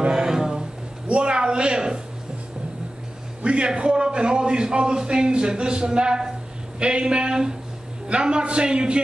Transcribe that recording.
What I live. We get caught up in all these other things and this and that. Amen. And I'm not saying you can't.